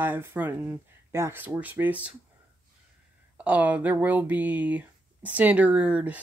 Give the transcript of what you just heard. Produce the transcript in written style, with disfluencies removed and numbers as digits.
Front and back storage space. There will be standard